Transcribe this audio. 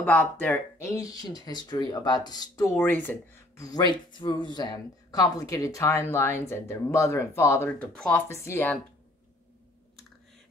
About their ancient history, about the stories and breakthroughs and complicated timelines and their mother and father, the prophecy, and